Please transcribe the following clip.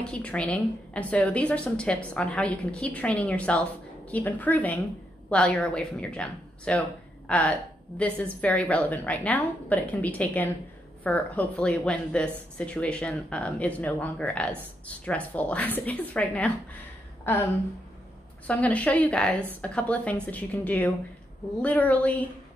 Keep training. And so these are some tips on how you can keep training yourself, keep improving while you're away from your gym. So this is very relevant right now, but it can be taken for hopefully when this situation is no longer as stressful as it is right now. So I'm going to show you guys a couple of things that you can do literally.